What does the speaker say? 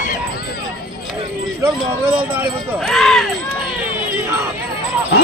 మామూలుగా.